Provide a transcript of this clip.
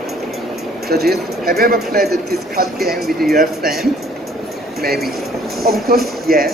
Judges, have you ever played this card game with your friends? Maybe. Of course, yes.